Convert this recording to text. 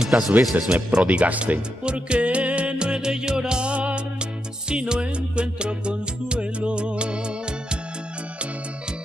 Cuántas veces me prodigaste. ¿Por qué no he de llorar si no encuentro consuelo?